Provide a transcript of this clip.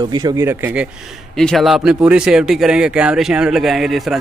Doggy शोगी रखेंगे इंशाल्लाह, अपनी पूरी सेफ्टी करेंगे, कैमरे शैमरे लगाएंगे जिस तरह।